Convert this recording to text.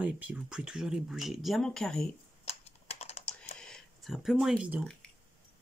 Et puis vous pouvez toujours les bouger. Diamant carré, c'est un peu moins évident.